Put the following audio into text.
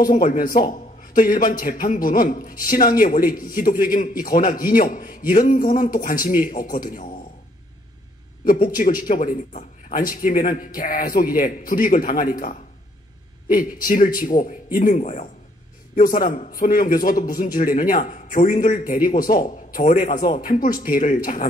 소송 걸면서 또 일반 재판부는 신앙의 원래 기독교적인 이 건학 이념 이런 거는 또 관심이 없거든요. 그러니까 복직을 시켜버리니까, 안 시키면은 계속 이제 불이익을 당하니까 이 진을 치고 있는 거예요. 이 사람 손일영 교수가 또 무슨 짓을 했느냐, 교인들 데리고서 절에 가서 템플스테이를 잘하는.